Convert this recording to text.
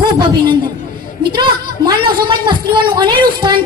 ખૂબ અભિનંદન. મિત્રો, માનવ સમાજમાં સ્ત્રીઓનું અનેરું સ્થાન.